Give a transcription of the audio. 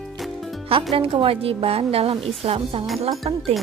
Hak dan kewajiban dalam Islam sangatlah penting.